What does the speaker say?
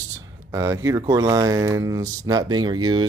Heater core lines not being reused.